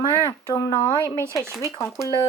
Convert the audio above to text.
มากตรงน้อยไม่ใช่ชีวิตของคุณเล